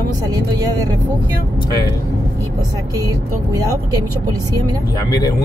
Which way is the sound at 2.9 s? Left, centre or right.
Centre.